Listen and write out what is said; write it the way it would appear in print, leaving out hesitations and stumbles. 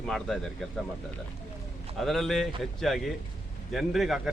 ಮಾಡ್ತಾ ಇದ್ದಾರೆ, ಕೆಲಸ ಮಾಡ್ತಾ ಇದ್ದಾರೆ. ಅದರಲ್ಲಿ ಹೆಚ್ಚಾಗಿ ಜನರಿಗೆ.